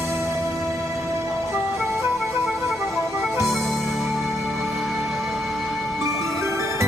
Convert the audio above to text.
(no speech)